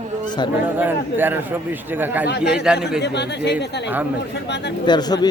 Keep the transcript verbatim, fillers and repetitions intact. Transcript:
ছাড়বেন? মনে করেন তেরোশো বিশ টাকা কালকে এই ধানই বেশি হয়েছে, এই আম। তেরোশো বিশ।